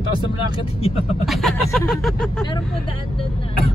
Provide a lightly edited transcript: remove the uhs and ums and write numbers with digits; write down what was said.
Taas naman nakakita niyo. Meron po daan doon na.